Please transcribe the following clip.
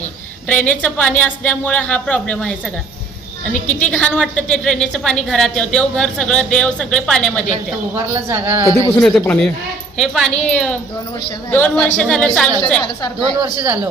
ड्रेनेजचं पाणी असल्यामुळे हा प्रॉब्लेम आहे सगळा. आणि किती घाण वाटतं ते ड्रेनेजचं पाणी घरात येऊ, देवघर सगळं, देव सगळे पाण्यामध्ये येते. उभारला जागा. कधीपासून येते पाणी? हे पाणी 2 वर्ष झालं चालूच आहे. 2 वर्ष झालं.